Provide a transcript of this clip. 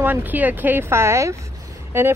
One Kia K5, and if